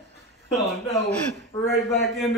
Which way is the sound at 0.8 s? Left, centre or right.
Centre.